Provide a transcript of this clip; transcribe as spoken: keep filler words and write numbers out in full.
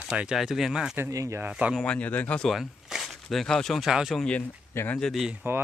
ใส่ใจทุเรียนมากแค่นั้นเองอย่าตอนกลางวันอย่าเดินเข้าสวน เดินเข้าช่วงเช้าช่วงเย็นอย่างนั้นจะดีเพราะว่า